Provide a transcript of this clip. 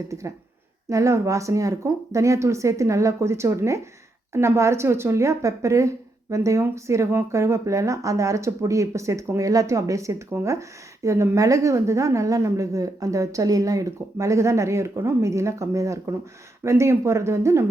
சேர்த்துக்கிறேன். நல்லா ஒரு வாசனையாக இருக்கும். தனியாத்தூள் சேர்த்து நல்லா கொதித்த உடனே நம்ம அரைச்சி வச்சோம் இல்லையா, பெப்பரு, வெந்தயம், சீரகம், கருவேப்பிலைலாம், அந்த அரைச்ச பொடியை இப்போ சேர்த்துக்கோங்க. எல்லாத்தையும் அப்படியே சேர்த்துக்கோங்க. இது அந்த மிளகு வந்து தான் நல்லா நம்மளுக்கு அந்த சளியெல்லாம் எடுக்கும். மிளகு தான் நிறைய இருக்கணும், மீதியெல்லாம் கம்மியாக தான் இருக்கணும். வெந்தயம் போடுறது வந்து நம்ம.